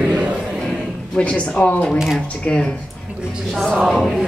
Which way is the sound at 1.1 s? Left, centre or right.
Left.